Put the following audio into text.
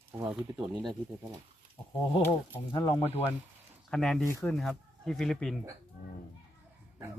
ของเราที่ไปตรวจนี้ได้ที่เท่าไหร่ โอ้โหของท่านรองประทวนคะแนนดีขึ้นครับ ที่ฟิลิปปินส์ อืม